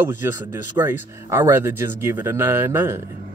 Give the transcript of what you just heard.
Was just a disgrace. I'd rather just give it a 9-9.